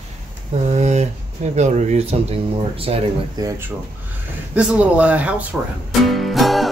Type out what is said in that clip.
Maybe I'll review something more exciting like the actual... This is a little house wren.